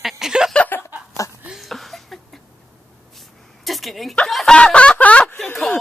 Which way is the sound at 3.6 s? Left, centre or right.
Centre.